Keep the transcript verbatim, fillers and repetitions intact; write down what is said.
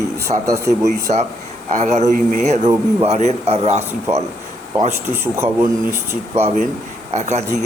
সাতাশে বৈশাখ, এগারোই মে রবিবারের আর রাশিফল। পাঁচটি সুখবর নিশ্চিত পাবেন। একাধিক।